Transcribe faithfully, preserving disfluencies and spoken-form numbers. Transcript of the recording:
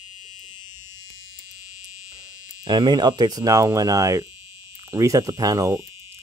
And the main updates now when I reset the panel,